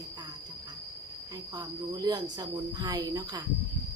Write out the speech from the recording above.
ตตาเจ้าค่ะ ให้ความรู้เรื่องสมุนไพรเนาะค่ะ